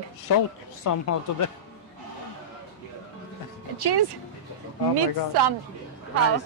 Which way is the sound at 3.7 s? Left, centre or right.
Right.